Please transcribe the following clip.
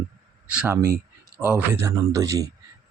স্বামী অভেদানন্দজি।